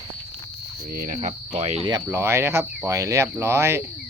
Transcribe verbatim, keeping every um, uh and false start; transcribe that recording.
นี่นะครับ ปล่อยเรียบร้อยนะครับ ปล่อยเรียบร้อย